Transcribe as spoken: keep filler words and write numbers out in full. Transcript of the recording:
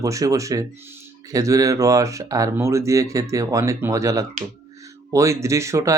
বসে বসে খেজুরের রস আর মুড়ি দিয়ে খেতে অনেক মজা লাগতো। ওই দৃশ্যটা।